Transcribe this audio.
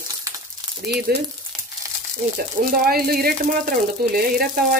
ಇದು ಇಂಚ ಒಂದು ಆಯಿಲ್ ಇರೇಟ್ ಮಾತ್ರ ಉಂಟು ತೂಲೆ ಇರತ್ತ.